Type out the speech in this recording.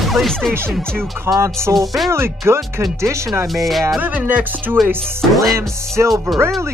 PlayStation 2 console. In fairly good condition, I may add. Living next to a Slim Silver. Rarely